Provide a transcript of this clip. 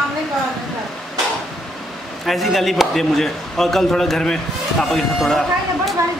ऐसी गाली पड़ती है मुझे। और कल थोड़ा घर में पापा के साथ थोड़ा।